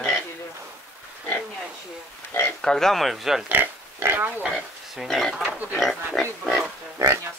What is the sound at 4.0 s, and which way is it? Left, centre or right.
Pig, right.